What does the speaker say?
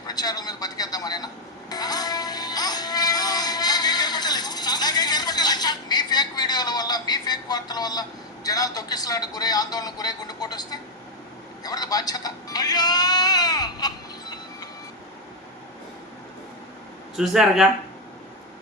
ప్రచారాల మీద బతికేద్దామనేనా? మీ ఫేక్ వీడియోల వల్ల, మీ ఫేక్ వార్తల వల్ల జనాలు తొక్కిసలాట గురై, ఆందోళన గురై గుండెపోటు వస్తే ఎవరిది బాధ్యత? చూశారుగా.